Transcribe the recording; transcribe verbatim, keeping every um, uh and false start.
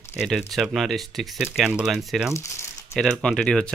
এটা হচ্ছে আপনার স্টিক্সের ক্যানবোলাইন সিরাম। এটার কোয়ান্টিটি হচ্ছে।